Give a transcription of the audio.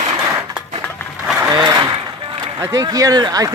And I think he ended.